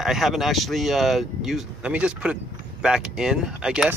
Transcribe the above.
I haven't actually used, let me just put it back in, I guess.